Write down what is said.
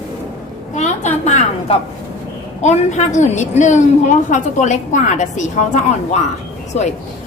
ก็จะต่างกับ อ้นภาคอื่นนิดนึง เพราะว่าเขาจะตัวเล็กกว่าแต่สีเขาจะอ่อนกว่า สวย